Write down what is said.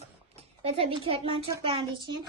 Ve tabii ki öğretmen çok beğendiği için.